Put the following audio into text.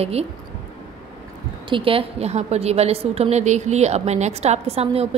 ठीक है, यहाँ पर ये वाले सूट हमने देख लिए। अब मैं नेक्स्ट आपके सामने ओपन।